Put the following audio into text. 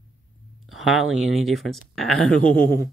Hardly any difference at all.